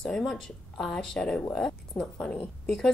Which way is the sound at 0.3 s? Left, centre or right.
Centre.